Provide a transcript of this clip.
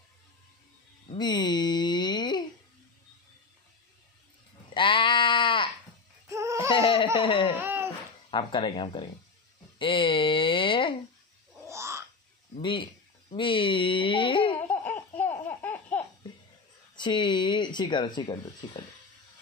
B आ। हम करेंगे, हम करेंगे। A B B, छी छी करो, छी कर दो, छी कर दो।